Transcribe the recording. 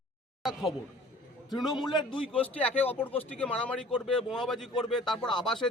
খবর, তৃণমূলের দুই গোষ্ঠী একে অপর গোষ্ঠীকে মারামারি করবে, বোমাবাজি করবে, তারপর আবাসে।